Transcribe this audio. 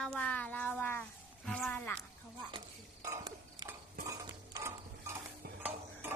ลาวา ลาวา ลาวาหลากเขาว่า